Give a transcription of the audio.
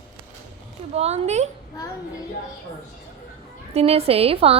బాగుంది, తినేసేయి.